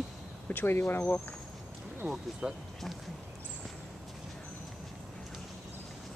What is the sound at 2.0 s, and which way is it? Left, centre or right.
Speech, right.